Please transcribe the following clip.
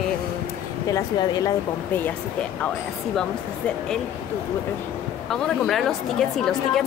De la ciudadela de Pompeya, así que ahora sí vamos a hacer el tour. Vamos a comprar los tickets y los tickets.